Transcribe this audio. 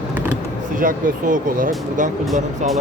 Sıcak ve soğuk olarak buradan kullanım sağlayabilirsiniz.